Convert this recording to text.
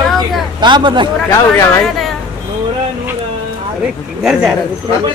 कहाँ पर क्या हो गया भाई? अरे किधर जा रहा है?